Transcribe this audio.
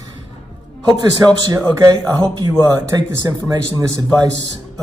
Hope this helps you, okay? I hope you take this information, this advice.